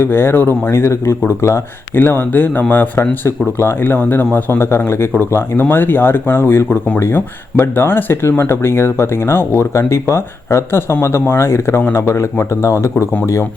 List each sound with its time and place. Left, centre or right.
0.0 s speech: left
3.0 s speech: left